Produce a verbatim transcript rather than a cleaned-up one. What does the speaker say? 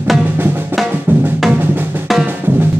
(no speech)